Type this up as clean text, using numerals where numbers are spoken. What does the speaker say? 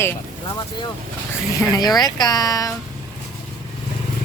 Salamat kayo. You're welcome.